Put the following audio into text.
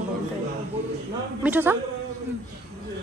मिठो छ।